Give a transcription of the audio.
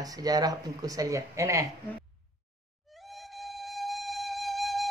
Sejarah Ungku Saliah. Enak, eh?